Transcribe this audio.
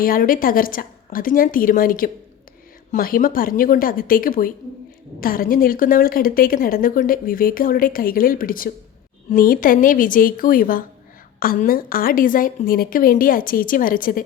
അയാളുടെ തകർച്ച അത് ഞാൻ തീരുമാനിക്കും. മഹിമ പറഞ്ഞുകൊണ്ട് അകത്തേക്ക് പോയി. തറഞ്ഞു നിൽക്കുന്നവൾക്കടുത്തേക്ക് നടന്നുകൊണ്ട് വിവേക് അവളുടെ കൈകളിൽ പിടിച്ചു. നീ തന്നെ വിജയിക്കൂ ഇവ. അന്ന് ആ ഡിസൈൻ നിനക്ക് വേണ്ടിയാ ചേച്ചി വരച്ചത്.